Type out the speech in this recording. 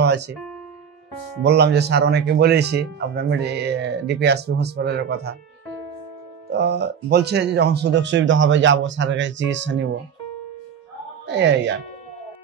আছি। বললাম যে স্যার অনেকে বলেছি আপনার ডিপিআরসি হসপিটালের কথা, তো বলছে যে যখন সুযোগ সুবিধা হবে যাবো, স্যারের কাছে চিকিৎসা নিব, এই আর কি।